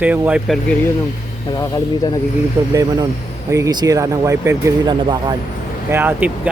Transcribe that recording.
Yung wiper gear yun, yung nakakalimitan, nagiging problema nun. Magiging sira ng wiper gear nila na bakal. Kaya tip.